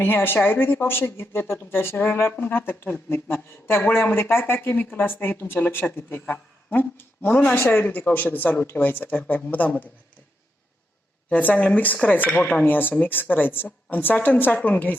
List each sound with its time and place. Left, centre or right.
0.0 s speech: left
11.3 s speech: left